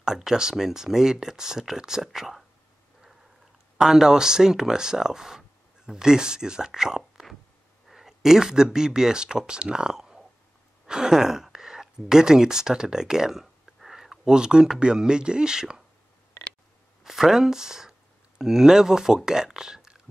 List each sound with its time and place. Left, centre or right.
0.0 s speech: centre
3.7 s speech: centre
17.0 s speech: centre